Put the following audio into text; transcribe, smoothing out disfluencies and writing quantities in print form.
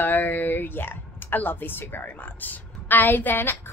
So yeah, I love these two very much. I then